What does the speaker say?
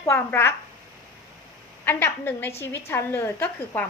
ความรัก อันดับหนึ่งในชีวิตฉันเลยก็คือความ